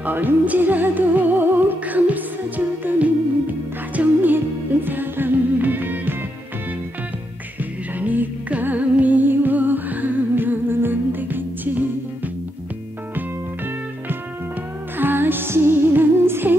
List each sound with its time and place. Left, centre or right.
0.0 s music: right
8.0 s music: right
15.0 s music: right